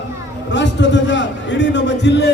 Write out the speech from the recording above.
ರಾಷ್ಟ್ರಧ್ವಜ ಇಡೀ ನಮ್ಮ ಜಿಲ್ಲೆ.